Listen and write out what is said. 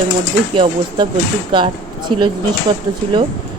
মধ্যে কি অবস্থা, প্রচুর কাঠ ছিল, জিনিসপত্র ছিল।